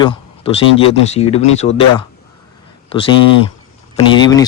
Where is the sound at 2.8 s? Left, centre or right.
Centre.